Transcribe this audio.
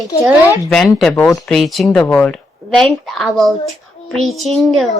Went about preaching the word. Went about preaching the.